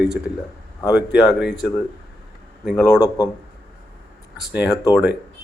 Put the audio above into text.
ആഗ്രഹിച്ചിട്ടില്ല. ആ വ്യക്തി ആഗ്രഹിച്ചത് നിങ്ങളോടൊപ്പം സ്നേഹത്തോടെ.